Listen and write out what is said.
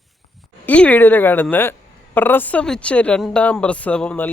ഈ വീഡിയോയിൽ കാണുന്ന പ്രസവിച്ച രണ്ടാം പ്രസവം.